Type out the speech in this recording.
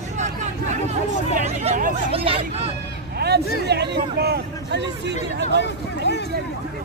عاد شوية عليكم، خلي السيد يلعب.